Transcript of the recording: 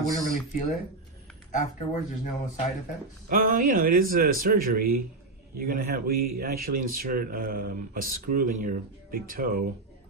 Wouldn't really feel it afterwards. There's no side effects. You know, it is a surgery. You're gonna have, we actually insert a screw in your big toe.